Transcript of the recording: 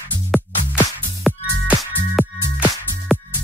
(no speech)